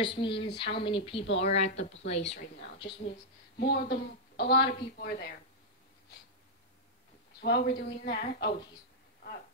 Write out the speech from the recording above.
Just means how many people are at the place right now. It just means more than a lot of people are there. So while we're doing that, oh jeez.